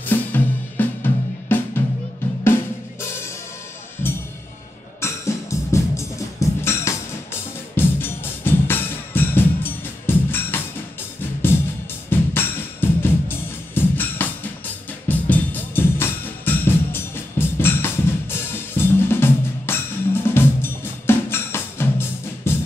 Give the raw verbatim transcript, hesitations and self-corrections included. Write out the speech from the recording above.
(no speech)